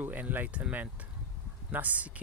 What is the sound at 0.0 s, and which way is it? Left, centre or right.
Speech, right.